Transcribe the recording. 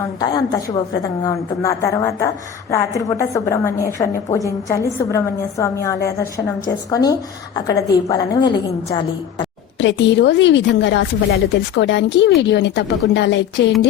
ఉంటాయి, అంత శుభప్రదంగా ఉంటుంది. ఆ తర్వాత రాత్రిపూట సుబ్రహ్మణ్యేశ్వరిని పూజించాలి. సుబ్రహ్మణ్య స్వామి ఆలయ దర్శనం చేసుకొని అక్కడ దీపాలను వెలిగించాలి. ప్రతిరోజు ఈ విధంగా రాశి ఫలాలు తెలుసుకోవడానికి వీడియోని తప్పకుండా లైక్ చేయండి.